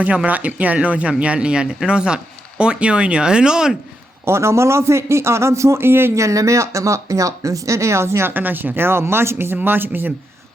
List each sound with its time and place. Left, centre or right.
0.0 s speech: right
4.3 s a man's voice: right
6.1 s speech: right
8.3 s speech: right